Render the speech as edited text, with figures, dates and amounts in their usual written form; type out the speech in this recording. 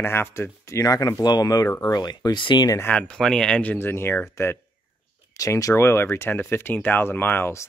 You're not gonna blow a motor early. We've seen and had plenty of engines in here that change their oil every 10 to 15,000 miles.